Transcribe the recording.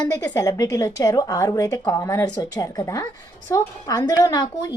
మంది అయితే సెలబ్రిటీలు వచ్చారు, ఆరుగురు అయితే కామనర్స్ వచ్చారు కదా. సో అందులో నాకు